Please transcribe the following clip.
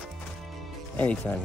Anytime.